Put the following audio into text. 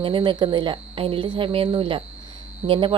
അങ്ങനെ നിൽക്കുന്നില്ല, അതിനുള്ള ക്ഷമയൊന്നുമില്ല. ഇങ്ങനെ.